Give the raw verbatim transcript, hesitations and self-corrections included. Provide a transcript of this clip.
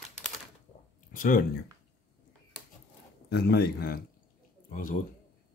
Szörnyű. Ez melyik lehet? Az ott.